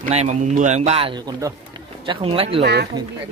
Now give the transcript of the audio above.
Nay mà mùng 10 tháng 3 thì còn đâu, chắc không lách lối.